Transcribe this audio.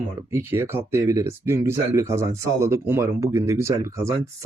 Umarım ikiye katlayabiliriz. Dün güzel bir kazanç sağladık. Umarım bugün de güzel bir kazanç.